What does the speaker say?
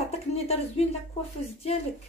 عطاك النظر زوين la coiffeuse ديالك.